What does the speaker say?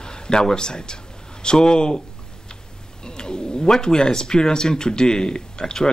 That website. So what we are experiencing today, actually.